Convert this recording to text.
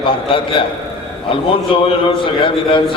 भारतातल्या ऑलमोस्ट जवळजवळ सगळ्या विधानसभा.